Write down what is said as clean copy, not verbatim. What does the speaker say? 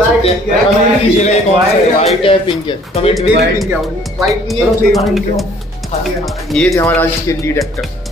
सकते हैं। कमेंट कीजिएगा ये कौन सा है, वाइट है पिंक है, कमेंट में। पिंक है, वाइट नहीं है, पिंक है। ये थे हमारे आज के लीड एक्टर।